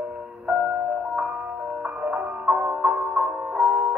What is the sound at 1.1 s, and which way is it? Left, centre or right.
Music, right.